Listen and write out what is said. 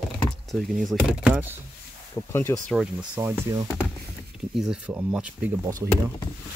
So you can easily fit that. Got plenty of storage on the sides here. You can easily fit a much bigger bottle here.